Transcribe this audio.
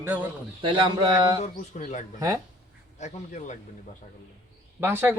ব্যবহার করি। তাহলে আমরা এখন তো আর পুষ্করিণী লাগবে না। হ্যাঁ, এখন কি আর লাগবে না বাসা করলে? বাসা।